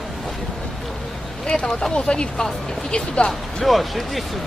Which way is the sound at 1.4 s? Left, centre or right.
Left.